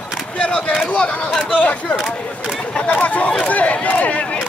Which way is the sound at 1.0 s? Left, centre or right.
Left.